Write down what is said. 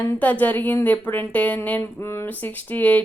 అంతా జరిగింది ఎప్పుడంటే నేను 68.